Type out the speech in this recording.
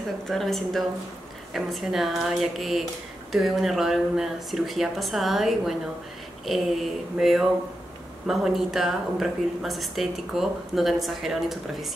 Doctor, me siento emocionada ya que tuve un error en una cirugía pasada y bueno, me veo más bonita, un perfil más estético, no tan exagerado ni superficial.